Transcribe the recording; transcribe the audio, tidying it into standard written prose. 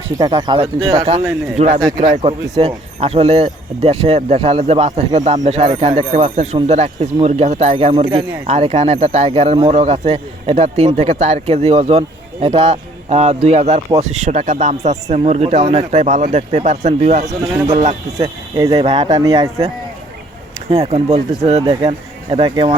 80 টাকা, 350 টাকা জোড়া বিক্রয় করতেছে। আসলে দেশালে যে বাচ্চা সেগুলোর দাম বেশি। আর এখানে দেখতে পাচ্ছেন সুন্দর এক পিস মুরগি আছে, টাইগার মুরগি। আর এখানে একটা টাইগারের মোরগ আছে, এটা 3 থেকে 4 কেজি ওজন। এটা 2500 টাকা দাম চাচ্ছে। মুরগিটা অনেকটাই ভালো, দেখতে পাচ্ছেন ভিউয়ার্স, কি সুন্দর লাগতেছে। এই যে ভাইয়াটা নিয়ে আসছে, এখন বলতেছে যে দেখেন এটা কেমন।